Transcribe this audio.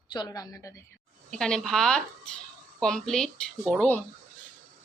চলো রান্নাটা দেখে। এখানে ভাত কমপ্লিট, গরম।